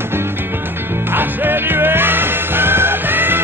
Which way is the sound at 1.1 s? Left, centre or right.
Right.